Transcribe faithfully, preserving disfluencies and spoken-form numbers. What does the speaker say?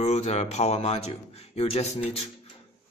The power module. You just need to.